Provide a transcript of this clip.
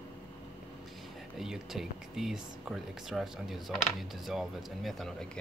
You take these crude extracts and you dissolve it in methanol again.